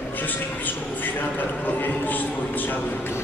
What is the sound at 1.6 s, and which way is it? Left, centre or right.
Speech, left.